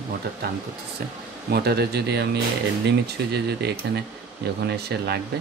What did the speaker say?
Motor টান করতেছে। মোটরে যদি আমি লিমিট সুইচে যদি এখানে যখন এসে লাগবে।